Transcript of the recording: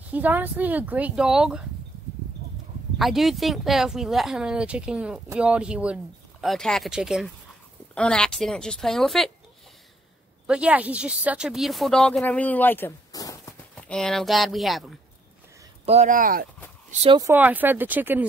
He's honestly a great dog. I do think that if we let him in the chicken yard, he would attack a chicken on accident just playing with it. But yeah, he's just such a beautiful dog, and I really like him. And I'm glad we have him. But so far I fed the chickens.